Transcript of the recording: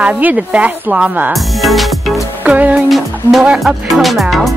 You're the best llama. Going more uphill now.